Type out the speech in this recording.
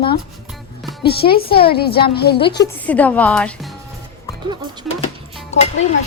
Bir şey söyleyeceğim. Hello Kitty'si de var. Kutunu açma. Koklayayım.